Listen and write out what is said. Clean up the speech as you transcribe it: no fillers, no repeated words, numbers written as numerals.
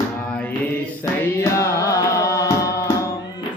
నా యేసయ్యా.